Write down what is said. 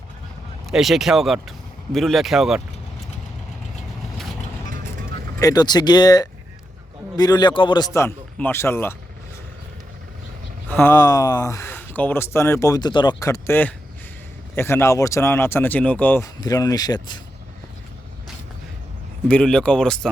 এই সেই খেয়াঘাট, বিরুলিয়া খেয়াঘাট। এটা হচ্ছে গিয়ে বিরুলিয়া কবরস্থান, মার্শাল্লাহ। হ্যাঁ, কবরস্থানের পবিত্রতা রক্ষার্থে এখানে আবর্জনা, নাচানাচি, নৌকাও ভিড়ানো নিষেধ। বিরুলিয়া কবরস্থান।